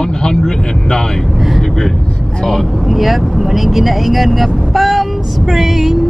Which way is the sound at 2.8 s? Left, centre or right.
Centre.